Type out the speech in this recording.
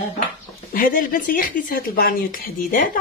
هذا البنات هي خديت هاد البانيو الحديد هذا.